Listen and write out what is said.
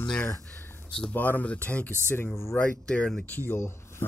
There. So the bottom of the tank is sitting right there in the keel.